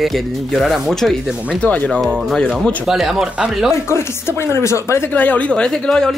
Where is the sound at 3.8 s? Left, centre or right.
Left.